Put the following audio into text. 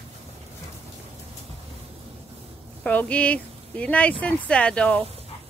Pogie, be nice and settled.